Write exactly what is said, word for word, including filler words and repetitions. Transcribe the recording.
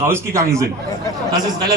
Rausgegangen sind. Das ist relativ.